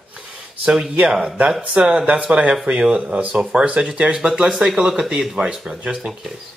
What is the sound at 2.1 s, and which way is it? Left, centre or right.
Speech, right.